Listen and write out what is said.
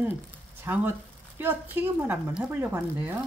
장어 뼈 튀김을 한번 해보려고 하는데요.